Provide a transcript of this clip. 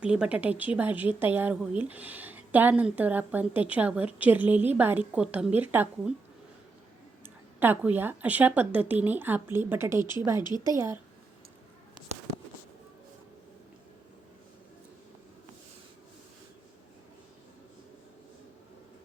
आपली बटाट्याची भाजी तयार होईल. त्यानंतर आपण त्याच्यावर चिरलेली बारीक कोथिंबीर टाकूया. अशा पद्धतीने आपली बटाट्याची भाजी तयार.